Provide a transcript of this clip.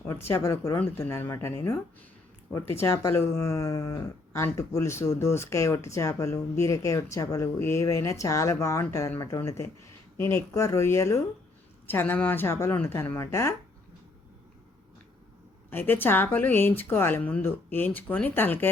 ఒట్టి చేపల కూర వండుతున్నాను అనమాట నేను. ఒట్టి చేపలు అంటు పులుసు, దోసకాయ ఒట్టి చేపలు, బీరకాయ ఒట్టి చేపలు ఏవైనా చాలా బాగుంటుంది అనమాట వండితే. నేను ఎక్కువ రొయ్యలు, చందమామ చేపలు వండుతాను అనమాట. అయితే చేపలు వేయించుకోవాలి ముందు. వేయించుకొని తలకాయ.